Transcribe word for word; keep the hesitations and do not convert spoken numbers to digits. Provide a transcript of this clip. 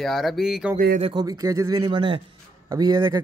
यार अभी, क्योंकि ये देखो अभी केजेस भी नहीं बने। अभी ये देखे।